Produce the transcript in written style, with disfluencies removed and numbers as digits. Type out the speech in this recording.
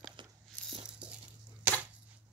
(no speech)